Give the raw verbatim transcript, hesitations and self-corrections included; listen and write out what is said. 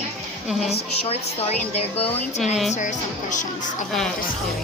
Mhm. A short story, and they're going to Mhm. answer some questions about the story.